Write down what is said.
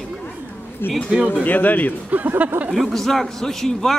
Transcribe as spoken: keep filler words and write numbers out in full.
И Теодолит. Рюкзак с очень важным.